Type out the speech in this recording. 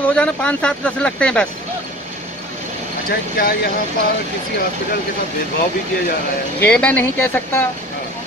रोजाना 5, 7, 10 लगते हैं बस। अच्छा, क्या यहाँ पर किसी हॉस्पिटल के साथ भेदभाव भी किया जा रहा है? ये मैं नहीं कह सकता।